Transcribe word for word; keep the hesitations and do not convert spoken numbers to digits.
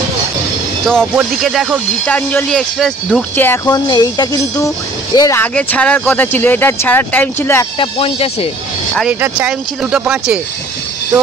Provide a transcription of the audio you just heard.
তো অপরদিকে দেখো গীতাঞ্জলি এক্সপ্রেস ঢুকছে এখন। এইটা কিন্তু এর আগে ছাড়ার কথা ছিল, এটা ছাড়ার টাইম ছিল একটা পঞ্চাশে, আর এটার টাইম ছিল দুটো পাঁচে। তো।